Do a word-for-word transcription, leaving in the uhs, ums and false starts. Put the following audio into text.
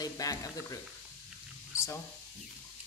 Back of the group. So.